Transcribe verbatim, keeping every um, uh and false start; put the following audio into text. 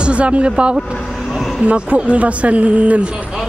Zusammengebaut. Mal gucken, was er nimmt.